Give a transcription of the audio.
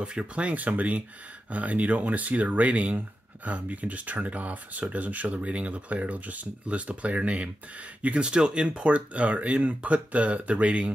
If you're playing somebody and you don't want to see their rating, you can just turn it off so it doesn't show the rating of the player. It'll just list the player name. You can still import or input the rating.